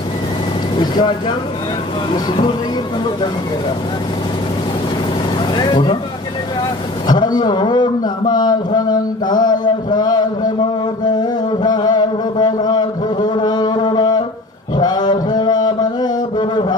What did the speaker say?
इसके बाद जब ये सुकून नहीं है तो लोग धर्म कहेगा। हरि ओम नमः अनंताय सहस्रमूर्तये सहस्रबलाक्षिशिरोरुवाय सहस्रवामने पुरुषाय।